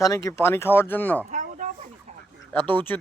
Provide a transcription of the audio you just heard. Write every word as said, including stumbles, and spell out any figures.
এখানে কি পানি খাওয়ার জন্য? হ্যাঁ, ওটাও পানি খাওয়া। এত উঁচু।